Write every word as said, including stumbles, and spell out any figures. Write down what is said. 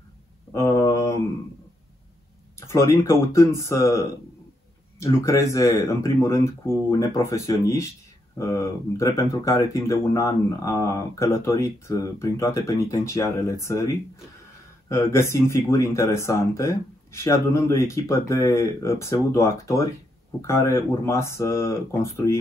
Florin căutând să lucreze în primul rând cu neprofesioniști, drept pentru care timp de un an a călătorit prin toate penitenciarele țării, găsind figuri interesante și adunând o echipă de pseudo-actori cu care urma să construim.